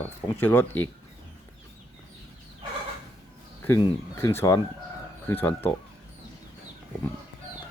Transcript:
ผงชูรสอีก ครึ่งช้อนโต๊ะ ผม